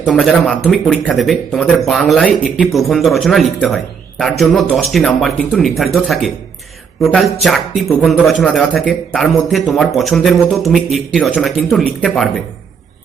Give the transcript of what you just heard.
তোমরা যারা মাধ্যমিক পরীক্ষা দেবে, তোমাদের বাংলায় একটি প্রবন্ধ রচনা লিখতে হয়। তার জন্য 10টি নাম্বার কিন্তু নির্ধারিত থাকে। টোটাল 4টি প্রবন্ধ রচনা দেওয়া থাকে, তার মধ্যে তোমার পছন্দের মতো তুমি একটি রচনা কিন্তু লিখতে পারবে।